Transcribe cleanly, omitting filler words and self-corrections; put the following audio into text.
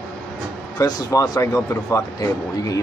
Princess Monster ain't going through the fucking table. You can eat.